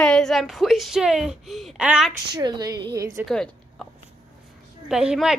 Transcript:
Because I'm pretty sure actually he's a good elf. But he might